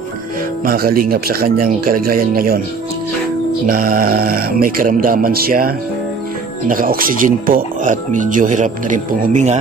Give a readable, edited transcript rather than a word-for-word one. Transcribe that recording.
Mga kalingap, sa kanyang kalagayan ngayon na may karamdaman siya, naka-oxygen po at medyo hirap na rin pong huminga.